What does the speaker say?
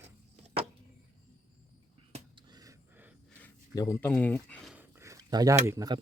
เดี๋ยวผมต้อง ดาหญ้าอีกนะครับ